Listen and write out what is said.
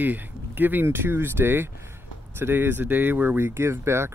Giving Tuesday. Today is a day where we give back.